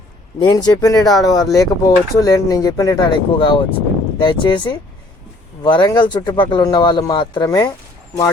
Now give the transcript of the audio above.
నేను చెప్పిన రేటు ఆడ లేకపోవచ్చు, లేదంటే నేను చెప్పిన రేటు ఆడ ఎక్కువ కావచ్చు. దయచేసి వరంగల్ చుట్టుపక్కల ఉన్న వాళ్ళు మాత్రమే. మా.